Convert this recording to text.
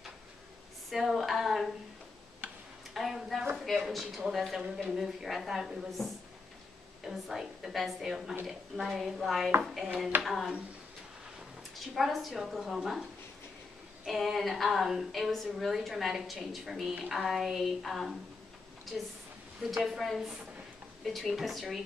So I will never forget when she told us that we were going to move here. I thought it was like the best day of my life. And she brought us to Oklahoma, and it was a really dramatic change for me. Just the difference between Costa Rica.